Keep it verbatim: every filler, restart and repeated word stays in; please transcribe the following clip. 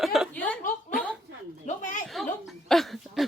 ยืนลุกลุก ลุกไปลุก.